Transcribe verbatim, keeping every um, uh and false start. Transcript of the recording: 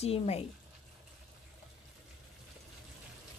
滋味。